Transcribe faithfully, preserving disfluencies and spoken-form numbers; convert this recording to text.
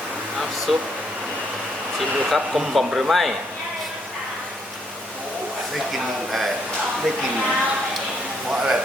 น้ำซุป ชิมดูครับกลมกล่อมหรือไม่ ได้กินเมืองไทยได้กิน เพราะอะไร